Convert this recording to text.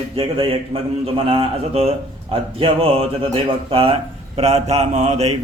जगदयक्ष्मकं सुमना असत् अध्यवोचतधिवक्ता प्राथमो।